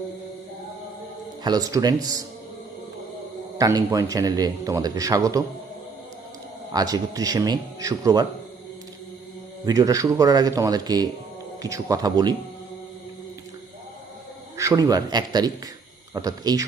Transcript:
Hello students, turning point চ্যানেলে তোমাদেরকে স্বাগত। আজ 31শে মে, শুক্রবার। ভিডিওটা শুরু করার আগে তোমাদেরকে কিছু কথা বলি। শনিবার 1 তারিখ, অর্থাৎ এই।